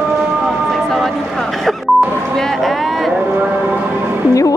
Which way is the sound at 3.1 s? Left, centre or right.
Right.